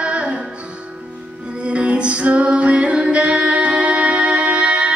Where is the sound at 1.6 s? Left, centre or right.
Right.